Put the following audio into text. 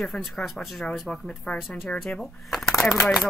Your friends, cross watchers are always welcome at the Firesign Tarot table. Everybody's